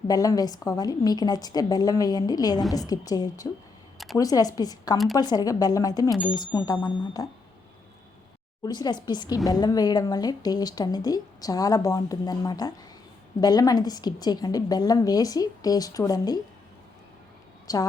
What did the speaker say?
బెల్లం వేసుకోవాలి. మీకు నచ్చితే బెల్లం వేయండి, లేదంటే స్కిప్ చేయొచ్చు. పులుసు రెసిపీస్ కంపల్సరీగా బెల్లం అయితే మేము వేసుకుంటాం అన్నమాట. పులుసు రెసిపీస్కి బెల్లం వేయడం వల్లే టేస్ట్ అనేది చాలా బాగుంటుందన్నమాట. బెల్లం అనేది స్కిప్ చేయకండి, బెల్లం వేసి టేస్ట్ చూడండి. చాలా.